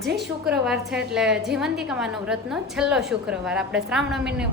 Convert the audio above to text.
જે શુક્રવાર છે એટલે જીવંતિકામાનો વ્રતનો છેલ્લો શુક્રવાર. આપણે શ્રાવણ મહિનો.